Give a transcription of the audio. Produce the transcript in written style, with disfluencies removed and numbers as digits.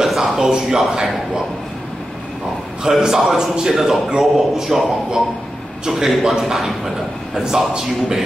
本上都需要开黄光，哦，很少会出现那种 global 不需要黄光就可以完全打银粉的，很少，几乎没有。